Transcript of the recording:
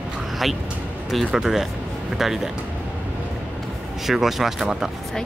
はい、ということで2人で集合しました。また。最